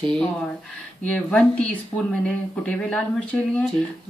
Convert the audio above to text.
और ये 1 टीस्पून मैंने कुटे हुए लाल मिर्चें लिए हैं।